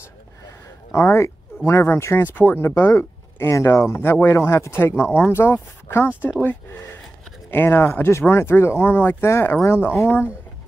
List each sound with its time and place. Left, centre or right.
0.9 s speech: left